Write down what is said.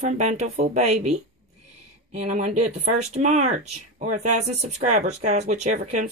From Bountiful Baby. And I'm going to do it the 1st of March or 1,000 subscribers, guys, whichever comes